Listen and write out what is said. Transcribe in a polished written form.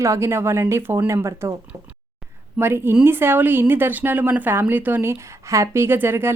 Login అవ్వాలండి phone నెంబర్తో. మరి ఇన్ని సేవలు, ఇన్ని దర్శనాలు మన ఫ్యామిలీతోని హ్యాపీగా జరగాలి.